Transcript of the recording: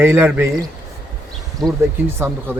Beylerbeyi. Burada ikinci sandukada.